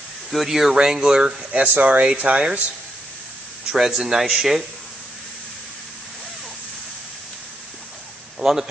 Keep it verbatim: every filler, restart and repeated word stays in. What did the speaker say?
Goodyear Wrangler S R A tires. Treads in nice shape. Along the